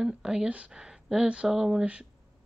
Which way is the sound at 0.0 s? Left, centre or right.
Centre.